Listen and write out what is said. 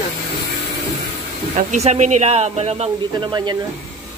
Ang kisame nila, malamang dito naman yan.